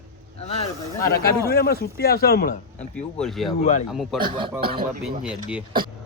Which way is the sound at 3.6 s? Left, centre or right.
Left.